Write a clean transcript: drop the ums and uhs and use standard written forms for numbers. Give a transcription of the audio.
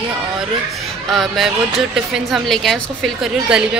और मैं वो जो टिफ़िन हम लेके आए उसको फिल कर रही हूँ। गली में।